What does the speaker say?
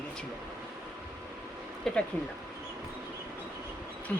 গেছিলো, এটা কিনলাম।